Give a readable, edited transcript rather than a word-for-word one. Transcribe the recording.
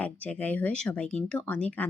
এক জায়গায় হয়ে সবাই কিন্তু অনেক।